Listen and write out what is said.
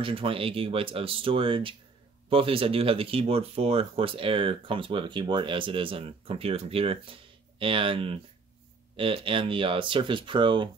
128 gigabytes of storage. Both of these I do have the keyboard for. Of course, Air comes with a keyboard as it is in computer. And the Surface Pro.